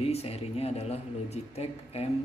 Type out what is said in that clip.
Serinya adalah Logitech M.